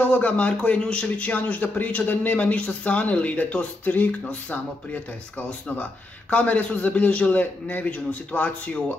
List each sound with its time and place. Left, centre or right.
0.0 s a man's voice: left
6.3 s a man's voice: left